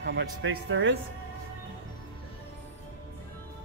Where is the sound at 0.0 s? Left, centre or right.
Right.